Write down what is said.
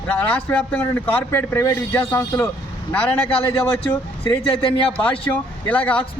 రాష్ట్ర వ్యాప్తంగా ఉన్నటువంటి కార్పొరేట్ ప్రైవేట్ విద్యా సంస్థలు నారాయణ కాలేజ్ అవ్వచ్చు, శ్రీ చైతన్య, భాష్యం, ఇలాగ.